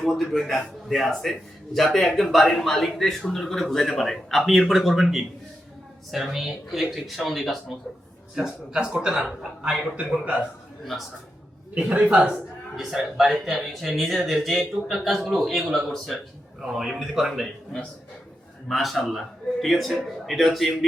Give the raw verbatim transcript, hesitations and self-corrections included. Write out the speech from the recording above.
মধ্যে ড্রয়িং দেওয়া আছে, যাতে একজন বাড়ির মালিকদের সুন্দর করে বুঝাইতে পারে। আপনি এরপরে করবেন কি? স্যার, আমি ইলেকট্রিক সম্বন্ধে কাজ করবো স্যার। কাজ- কাজ করতেন না আগে? করতেন কোন কাজ? না স্যার। এখানেই ফার্স্ট? জি স্যার, বাড়িতে আমি হচ্ছে নিজেদের যে টুকটাক কাজগুলো এগুলো করছি আর কি। ও, এমনিতে করেন নাই? না স্যার। মাশাআল্লাহ, ঠিক আছে। এটা হচ্ছে এমডি।